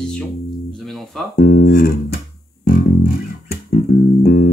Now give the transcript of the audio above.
Je vous amène en Fa.